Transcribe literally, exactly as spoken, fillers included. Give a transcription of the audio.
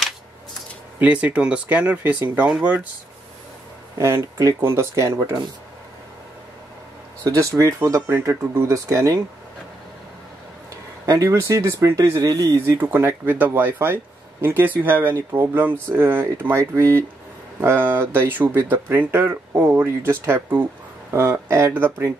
Place it on the scanner facing downwards and click on the scan button. So just wait for the printer to do the scanning, and you will see this printer is really easy to connect with the Wi-Fi. In case you have any problems, uh, it might be uh, the issue with the printer, or you just have to uh, add the printer.